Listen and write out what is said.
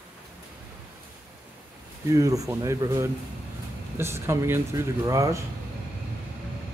Beautiful neighborhood. This is coming in through the garage.